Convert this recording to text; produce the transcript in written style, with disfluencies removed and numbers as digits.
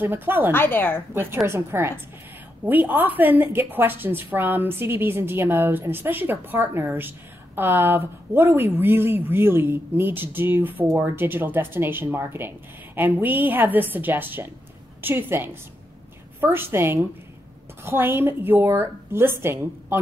McClellan. Hi there. With Tourism Currents. We often get questions from CVBs and DMOs, and especially their partners, of what do we really, really need to do for digital destination marketing? And we have this suggestion. Two things. First thing, claim your listing on